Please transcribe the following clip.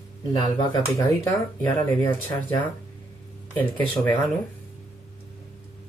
La albahaca picadita y ahora le voy a echar ya el queso vegano.